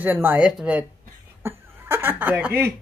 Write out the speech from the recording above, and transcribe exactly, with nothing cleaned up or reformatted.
Es el maestro de, De aquí.